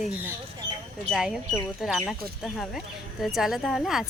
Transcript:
না। তো যাই হোক, তবুও তো রান্না করতে হবে। তো চলো তাহলে আজ।